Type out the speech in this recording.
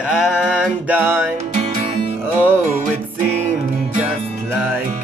And dine. Oh, it seemed just like.